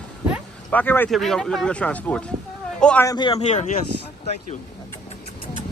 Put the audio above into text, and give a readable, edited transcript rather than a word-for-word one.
Park it right here, we got transport. Oh, I am here, I'm here. Yes, thank you.